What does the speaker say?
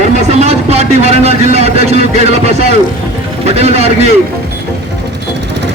ధర్మ సమాజ్ పార్టీ వరంగల్ జిల్లా అధ్యక్షులు కేడల ప్రసాద్ పటేల్ గారికి.